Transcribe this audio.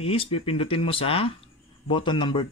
Is pipindutin mo sa button number